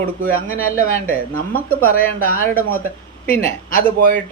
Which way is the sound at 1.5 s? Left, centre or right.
Centre.